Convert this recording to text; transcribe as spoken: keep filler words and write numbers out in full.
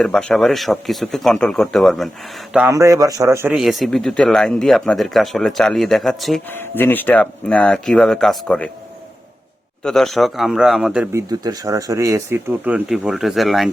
বাসাবাড়ির সব কিছুকে কন্ট্রোল করতে পারবেন। তো আমরা এবার সরাসরি এসি বিদ্যুতের লাইন দিয়ে আপনাদেরকে আসলে চালিয়ে দেখাচ্ছি জিনিসটা কিভাবে কাজ করে। তো দর্শক, আমরা আমাদের বিদ্যুতের সরাসরি AC two twenty ভোল্টেজের লাইন।